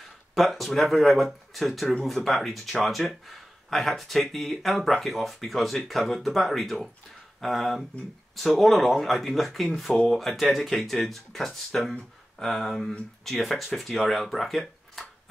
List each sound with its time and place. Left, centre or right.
0.3 s speech: centre